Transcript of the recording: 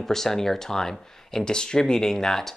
Of your time and distributing that.